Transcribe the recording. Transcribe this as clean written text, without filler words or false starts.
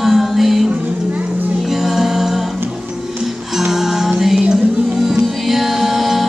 Hallelujah. Hallelujah.